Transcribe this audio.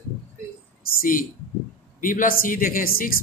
C, B plus C देखें 6।